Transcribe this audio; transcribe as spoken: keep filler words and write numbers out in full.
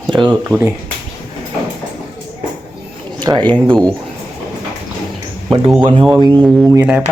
เออ ดูดิ ก็ยังอยู่ มาดูกันว่ามีงูมีอะไรปะ